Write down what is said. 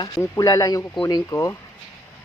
Yung pula lang yung kukunin ko.